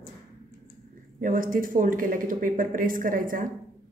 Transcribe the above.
व्यवस्थित फोल्ड केला की तो पेपर प्रेस करायचा.